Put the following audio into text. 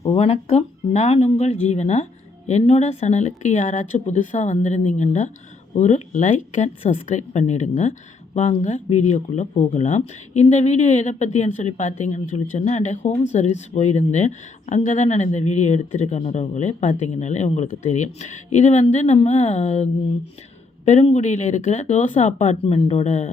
வணக்கம், நான் உங்கள் ஜீவனா. என்னோட சேனலுக்கு யாராச்சும் புதுசாக வந்திருந்தீங்கன்னா ஒரு like and subscribe பண்ணிவிடுங்க. வாங்க வீடியோக்குள்ளே போகலாம். இந்த வீடியோ எதை பற்றின்னு சொல்லி பார்த்தீங்கன்னு சொல்லி சொன்னால், அந்த ஹோம் சர்வீஸ் போயிருந்தேன். அங்கே தான் நான் இந்த வீடியோ எடுத்திருக்கேன் உறவுகளே. பார்த்தீங்கன்னாலே உங்களுக்கு தெரியும். இது வந்து நம்ம பெருங்குடியில் இருக்கிற தோசை அப்பார்ட்மெண்ட்டோட.